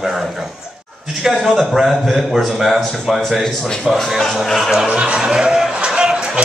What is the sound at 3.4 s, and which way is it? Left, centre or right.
A man's voice, centre.